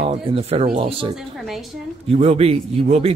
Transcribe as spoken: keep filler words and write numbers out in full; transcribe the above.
In the federal lawsuit. Information. You will be, you will be.